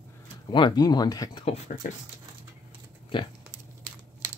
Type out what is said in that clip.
I want a Veemon deck though first. Okay.